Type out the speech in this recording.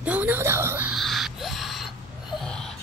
No, no, no.